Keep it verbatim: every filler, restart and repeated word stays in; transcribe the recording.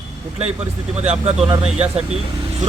कुठल्याही परिस्थितीमध्ये अपघात होणार नाही यासाठी.